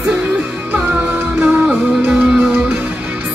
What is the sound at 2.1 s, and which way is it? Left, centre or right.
Music, centre.